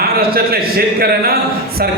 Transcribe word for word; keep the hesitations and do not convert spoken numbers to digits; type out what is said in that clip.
महाराष्ट्रातल्या शेतकऱ्यांना सरकार.